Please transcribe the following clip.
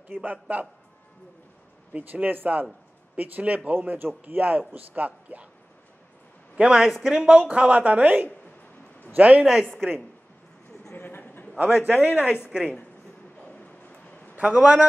की बात तब पिछले साल पिछले भव में जो किया है उसका क्या? કેમ આઈસ્ક્રીમ બહુ ખાવાતા નહીં? જૈન આઈસ્ક્રીમ. હવે જૈન આઈસ્ક્રીમ ઠગવાના.